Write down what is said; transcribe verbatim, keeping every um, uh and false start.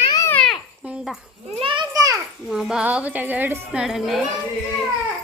ఉందా. మా బాబు తెగ ఏడుస్తున్నాడండి.